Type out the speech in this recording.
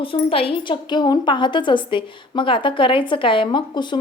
कुसुमताई चक्के होऊन पाहतच असते. मग आता करायचं काय? मग कुसुम.